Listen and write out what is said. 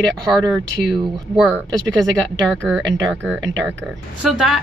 It harder to work just because they got darker and darker and darker. So that